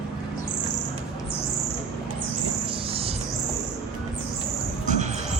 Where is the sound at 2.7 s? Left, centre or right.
Centre.